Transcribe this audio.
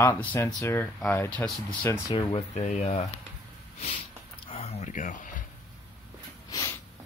Not the sensor. I tested the sensor with a, where'd it go?